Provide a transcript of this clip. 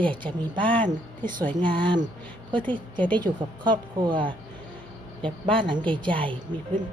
อยากจะมีบ้านที่สวยงาม เพื่อที่จะได้อยู่กับครอบครัว อยากบ้านหลังใหญ่ ๆ มีพื้น